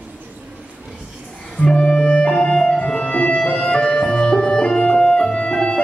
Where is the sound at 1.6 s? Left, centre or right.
Left.